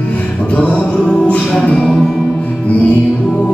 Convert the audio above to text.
Добру шану, милу.